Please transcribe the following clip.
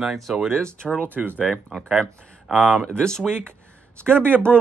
Night, so it is Turtle Tuesday, okay? This week, it's going to be a brutal